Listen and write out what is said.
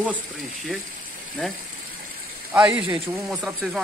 Poço para encher, né? Aí, gente, eu vou mostrar para vocês uma